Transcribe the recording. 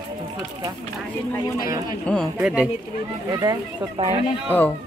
Pwede. Pwede? So tayo. Oo.